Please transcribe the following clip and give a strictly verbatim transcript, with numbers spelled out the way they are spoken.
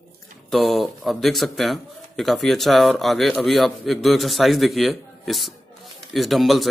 तो आप देख सकते हैं ये काफ़ी अच्छा है। और आगे अभी आप एक दो एक्सरसाइज देखिए इस इस डंबल से।